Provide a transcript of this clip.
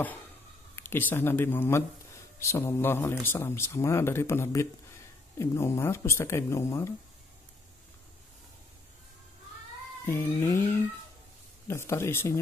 Kisah Nabi Muhammad Sallallahu Alaihi Wasallam, sama dari penerbit Ibnu Umar, Pustaka Ibnu Umar. Ini daftar isinya.